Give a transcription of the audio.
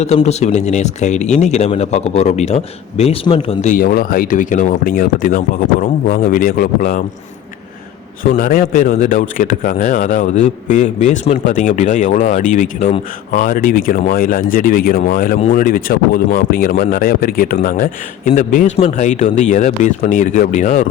Welcome to Civil Engineers Guide. இன்றைக்கி நம்ம என்ன பார்க்க போகிறோம் அப்படின்னா, பேஸ்மெண்ட் வந்து எவ்வளோ ஹைட் வைக்கணும் அப்படிங்கிறத பற்றி தான் பார்க்க போகிறோம். வாங்க வீடியோக்குள்ளே போகலாம். ஸோ நிறையா பேர் வந்து டவுட்ஸ் கேட்டிருக்காங்க. அதாவது பேஸ்மெண்ட் பார்த்திங்க அப்படின்னா எவ்வளோ அடி வைக்கணும், 6 அடி வைக்கணுமா, இல்லை 5 அடி வைக்கணுமா, இல்லை 3 அடி வச்சா போதுமா அப்படிங்கிற மாதிரி நிறையா பேர் கேட்டிருந்தாங்க. இந்த பேஸ்மெண்ட் ஹைட் வந்து எதை பேஸ் பண்ணியிருக்கு அப்படின்னா,